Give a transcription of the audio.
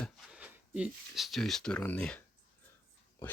І з цієї сторони.